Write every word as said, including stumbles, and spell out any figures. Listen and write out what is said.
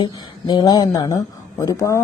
നീള എന്നാണ്. ഒരുപാട്.